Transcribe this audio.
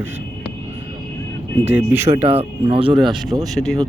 যে বিষয়টা নজরে আসলো সেটি হচ্ছে।